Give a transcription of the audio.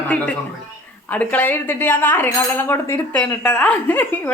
അടുക്കളയിൽ ഇരുത്തിട്ട് ഞാൻ നാരങ്ങ വെള്ളം കൊടുത്തിരുത്തേനിട്ടതാ.